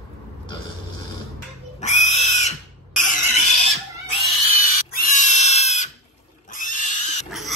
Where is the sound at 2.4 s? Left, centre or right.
Left.